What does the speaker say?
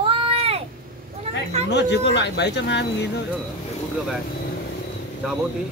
Nó chỉ có loại 720.000 thôi. Để bố đưa về. Chào bố tí.